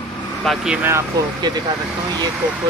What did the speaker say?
बाकी मैं आपको हुक्के दिखा सकता हूँ। ये कोको।